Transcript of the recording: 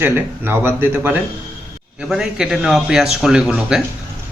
চাইলে নাও বাদ দিতে পারেন। এবারে এই কেটে নেওয়া পেঁয়াজ কলিগুলোকে।